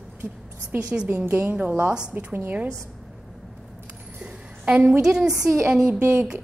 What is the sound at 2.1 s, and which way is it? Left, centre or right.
Speech, right.